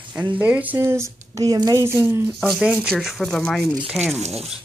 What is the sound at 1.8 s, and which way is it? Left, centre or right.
Speech, right.